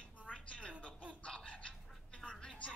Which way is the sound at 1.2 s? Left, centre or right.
Left.